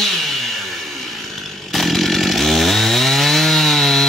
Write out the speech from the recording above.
(no speech)